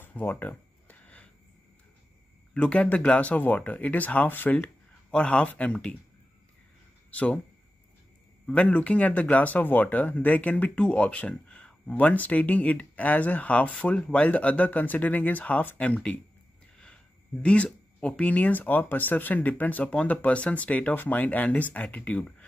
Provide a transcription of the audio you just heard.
Water. Look at the glass of water. It is half filled or half empty. So when looking at the glass of water, there can be two options. One stating it as a half full while the other considering it half empty. These opinions or perception depends upon the person's state of mind and his attitude.